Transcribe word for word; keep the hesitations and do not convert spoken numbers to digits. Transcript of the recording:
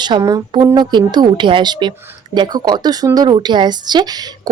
সম্পূর্ণ কিন্তু উঠে আসবে। দেখো কত সুন্দর উঠে আসছে।